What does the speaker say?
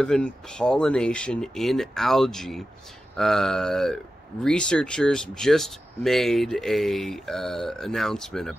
Pollination in algae. Researchers just made a announcement.